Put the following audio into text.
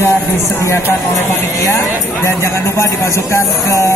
Disediakan oleh panitia dan jangan lupa dimasukkan ke.